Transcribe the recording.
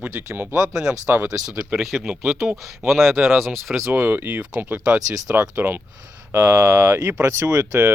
Будь-яким обладнанням, ставите сюди перехідну плиту, вона йде разом з фрезою і в комплектації з трактором. І працюєте.